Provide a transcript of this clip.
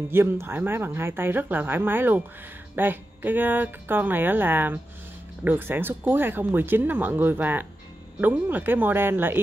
Zoom thoải mái bằng hai tay rất là thoải mái luôn. Đây, cái con này là được sản xuất cuối 2019 đó mọi người, và đúng là cái model là.